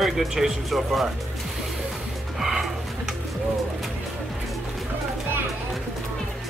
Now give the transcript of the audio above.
Very good tasting so far.